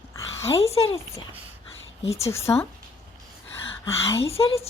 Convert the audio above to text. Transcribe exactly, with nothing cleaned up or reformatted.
아이, 잘했죠. 이쪽 손. 아이, 잘했죠.